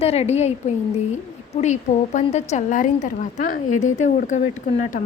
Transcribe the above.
Ready అయిపోయింది. ఇప్పుడు ఈ పోపు అంతా చల్లారిన తర్వాత ఏదైతే ఉడకబెట్టుకున్న.